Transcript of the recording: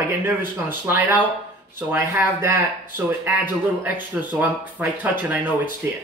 I get nervous it's going to slide out, so I have that, so it adds a little extra, so if I touch it, I know it's there.